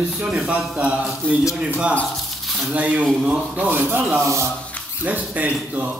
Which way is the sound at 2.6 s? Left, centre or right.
Right.